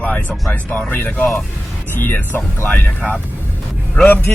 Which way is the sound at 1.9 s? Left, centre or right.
Left.